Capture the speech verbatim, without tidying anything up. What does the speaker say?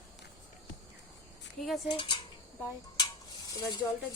ঠিক আছে, বাই। এবার জলটা।